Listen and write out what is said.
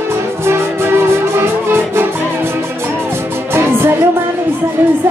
Salud, mami, salud, salud.